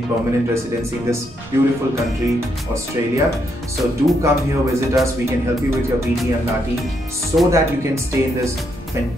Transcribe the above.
Permanent residency in this beautiful country, Australia. So do come here, visit us. We can help you with your PTM NAATI so that you can stay in this